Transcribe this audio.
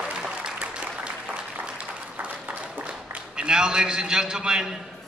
And now, ladies and gentlemen,